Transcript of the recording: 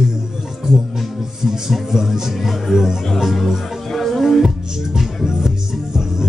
Kwam in mijn vieze wijze.